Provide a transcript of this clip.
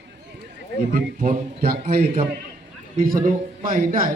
นิพิษพลจะให้กับ วิษณุไม่ได้